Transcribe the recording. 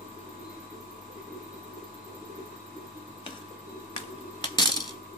(no speech)